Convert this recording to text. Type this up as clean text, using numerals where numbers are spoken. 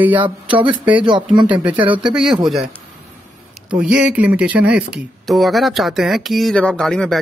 या 24 पे जो ऑप्टिमम टेम्परेचर है उतने पे ये हो जाए। तो ये एक लिमिटेशन है इसकी। तो अगर आप चाहते हैं कि जब आप गाड़ी में बैठ